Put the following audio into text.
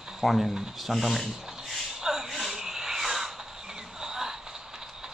画面相当美丽。